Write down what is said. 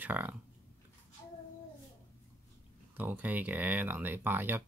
場都 OK 嘅，能力81。